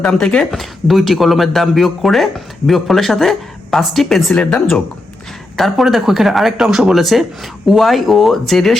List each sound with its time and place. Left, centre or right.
0.0 s speech: centre